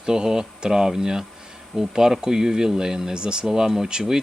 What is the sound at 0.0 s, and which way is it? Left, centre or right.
Speech, centre.